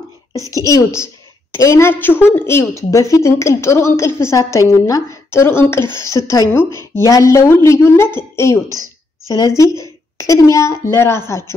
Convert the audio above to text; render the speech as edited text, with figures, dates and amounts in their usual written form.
እስኪ እዩት፣ ጤናችሁን እዩት። በፊት ጥሩ እንቅልፍ ሳተኙና ጥሩ እንቅልፍ ስተኙ ያለውን ልዩነት እዩት። ስለዚህ ቅድሚያ ለራሳችሁ።